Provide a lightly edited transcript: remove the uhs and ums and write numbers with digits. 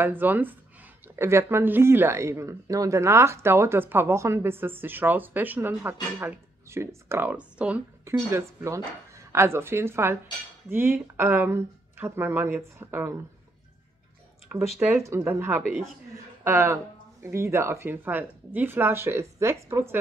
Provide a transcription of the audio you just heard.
Weil sonst wird man lila eben. Ne? Und danach dauert das ein paar Wochen, bis es sich rauswäscht und dann hat man halt schönes graues Ton, kühles Blond. Also auf jeden Fall, die hat mein Mann jetzt bestellt und dann habe ich wieder auf jeden Fall, die Flasche ist 6%.